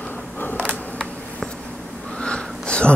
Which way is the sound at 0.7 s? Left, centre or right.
Centre.